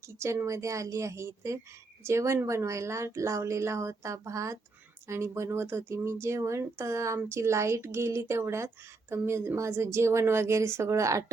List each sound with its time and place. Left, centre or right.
0.2 s a woman's voice: right